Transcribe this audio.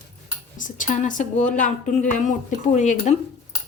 असं छान असं गोल लाटून घेऊया, मोठी पोळी एकदम.